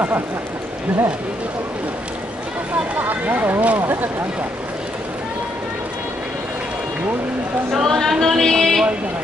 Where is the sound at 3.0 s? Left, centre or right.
Right.